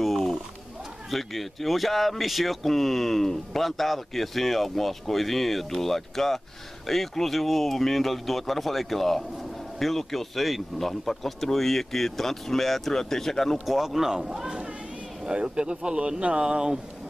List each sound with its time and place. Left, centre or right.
0.0 s bird: centre
1.1 s speech: centre
13.7 s speech: centre